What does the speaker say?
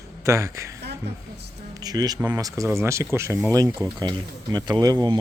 Так. Тато поставив. Чуєш, мама сказала, знаєш, якого ще маленького, каже, металевого.